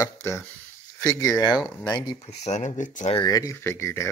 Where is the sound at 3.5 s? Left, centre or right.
Left.